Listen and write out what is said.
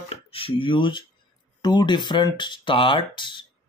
Use two different starts.